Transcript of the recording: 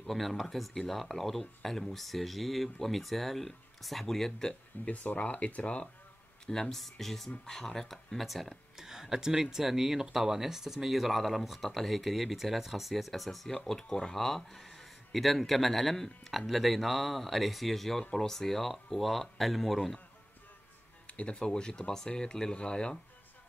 ومن المركز إلى العضو المستجيب. ومثال سحب اليد بسرعة إثر لمس جسم حارق مثلا. التمرين الثاني نقطة ونص. تتميز العضلة المخططة الهيكلية بثلاث خاصيات أساسية أذكرها. إذا كما نعلم لدينا الاهتياجية والقلوصية والمرونة. إذا فهو جد بسيط للغاية.